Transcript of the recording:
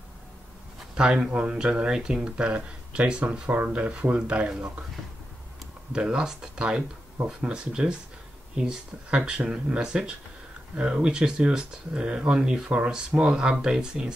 time on generating the JSON for the full dialog. The last type of messages is action message, which is used only for small updates in